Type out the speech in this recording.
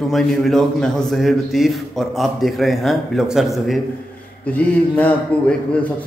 To my new vlog. मैं हूं ज़ुहैब लतीफ़ और आप देख रहे हैं व्लॉग सर ज़ुहैब। तो जी मैं आपको एक सबसे